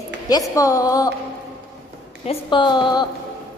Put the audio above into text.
Yes po. Yes po.